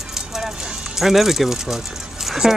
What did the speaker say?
Whatever. I never give a fuck.